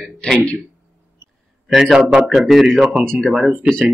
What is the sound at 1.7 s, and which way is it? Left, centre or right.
A man's voice, centre.